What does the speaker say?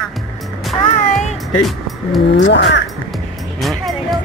Hi! Hey. Hello.